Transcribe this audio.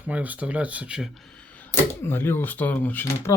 Має вставлятися чи на ліву сторону, чи на праву.